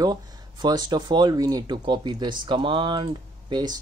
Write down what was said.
First of all, we need to copy this command, paste.